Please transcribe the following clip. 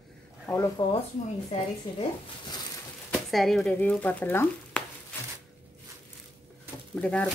அவ்வளோ fast moving saris இது. சாரியோடைய view பார்த்துடலாம். இப்படி தான் இருக்கும்.